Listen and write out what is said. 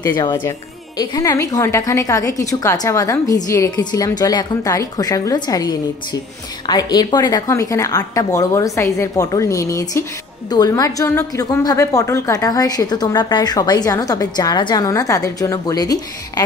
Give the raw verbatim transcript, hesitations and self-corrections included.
যাওয়া যাক। এখানে আমি ঘন্টাখানেক আগে কিছু কাঁচা বাদাম ভিজিয়ে রেখেছিলাম জলে, এখন তারই খোসাগুলো ছাড়িয়ে নিচ্ছি। আর এরপরে দেখো আমি এখানে আটটা বড় বড় সাইজের পটল নিয়ে নিয়েছি। দোলমার জন্য কীরকমভাবে পটল কাটা হয় সে তো তোমরা প্রায় সবাই জানো, তবে যারা জানো না তাদের জন্য বলে দিই।